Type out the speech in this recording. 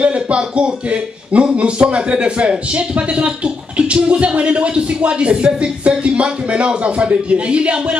Le parcours que nous, nous sommes en train de faire. She tupate tuna tuchunguze mwenendo wetu siku hadi siku. Et C'est ce qui manque maintenant aux enfants de Dieu. Na ile ambayo.